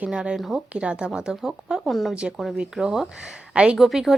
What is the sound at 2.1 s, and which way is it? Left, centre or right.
Speech, right.